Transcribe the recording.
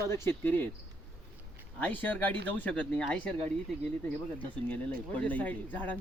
उत्पादक शेतकरी आहेत. आयशर गाडी जाऊ शकत नाही. आयशर गाडी इथे गेली तर हे बघा, धसून गेलेलं आहे, पडलं इथे.